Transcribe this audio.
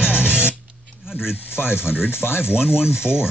800 500 5114.